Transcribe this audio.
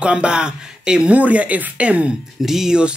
Kwamba Emuria FM ndiyo.